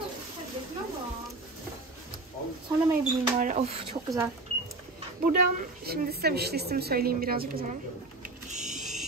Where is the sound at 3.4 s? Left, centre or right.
Right.